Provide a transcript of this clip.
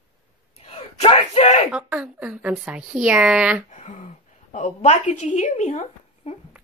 Tracy! Oh, I'm sorry. Here. Oh, why could you hear me, huh?